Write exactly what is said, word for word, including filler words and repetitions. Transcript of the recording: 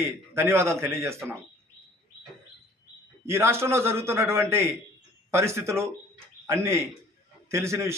ధన్యవాదాలు తెలియజేస్తున్నాం. ఈ రాష్ట్రంలో జరుగుతున్నటువంటి పరిస్థితులు అన్నీ తెలిసిన విషయం.